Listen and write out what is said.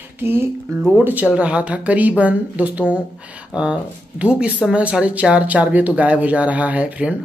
कि लोड चल रहा था करीबन दोस्तों, धूप इस समय 4:30 4 बजे तो गायब हो जा रहा है फ्रेंड।